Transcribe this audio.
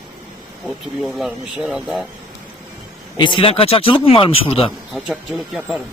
Oturuyorlarmış herhalde. Eskiden kaçakçılık mı varmış burada? Kaçakçılık yaparım.